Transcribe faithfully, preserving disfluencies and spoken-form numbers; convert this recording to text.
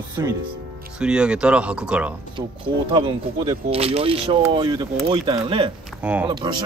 墨ですよ。すり上げたら吐くから。そう、こう多分ここでこうよいしょー言うてこう置いたんよね。ほなブシ。